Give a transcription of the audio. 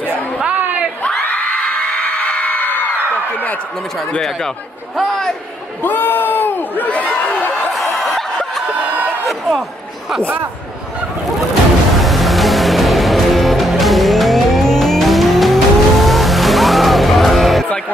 Hi! Fucking nuts. Let me try. Yeah, go. Hi! Boo! Oh. It's like